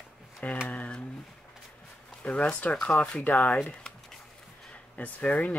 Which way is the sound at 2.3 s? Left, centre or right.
Left.